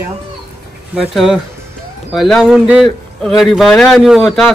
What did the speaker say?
بټ والله مونږ ډېر غریبانان یو.